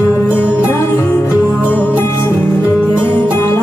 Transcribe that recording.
何かを見つめてたら。